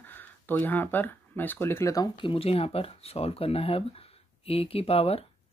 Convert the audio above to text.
तो यहाँ पर मैं इसको लिख लेता हूँ कि मुझे यहाँ पर सॉल्व करना है अब ए की पावर।